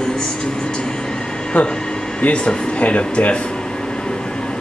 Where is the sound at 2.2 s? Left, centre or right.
Left.